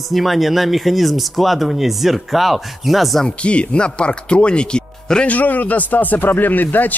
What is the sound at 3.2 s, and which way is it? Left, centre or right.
Speech, left.